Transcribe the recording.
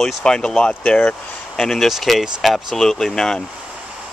Always find a lot there, and in this case, absolutely none.